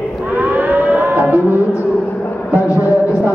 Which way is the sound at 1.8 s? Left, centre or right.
Left.